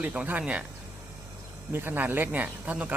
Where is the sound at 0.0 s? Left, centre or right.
Right.